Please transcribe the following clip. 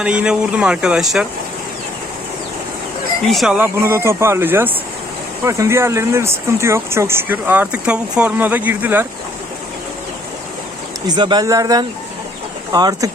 Iğne vurdum arkadaşlar. İnşallah bunu da toparlayacağız. Bakın diğerlerinde bir sıkıntı yok çok şükür. Artık tavuk formuna da girdiler. İzabellerden artık.